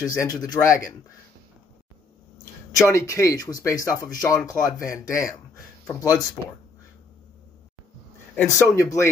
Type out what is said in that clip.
Enter the Dragon. Johnny Cage was based off of Jean-Claude Van Damme from Bloodsport. And Sonya Blade